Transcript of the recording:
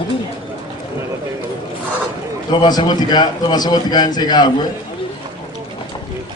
Tobase gotiga nse gagwe.